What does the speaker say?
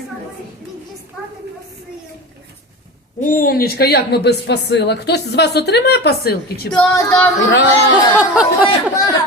Відіслати посилки. Умнічка, як ми без посилок? Хтось з вас отримає посилки? Чи... Да. Ура!